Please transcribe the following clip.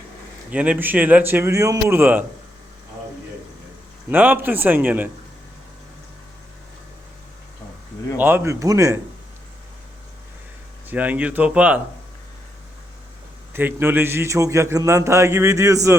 Gene bir şeyler çeviriyorum burada. Abi gel gel. Ne yaptın sen gene? Bak, görüyor musun? Abi bu ne? Cihangir Topal. Teknolojiyi çok yakından takip ediyorsun.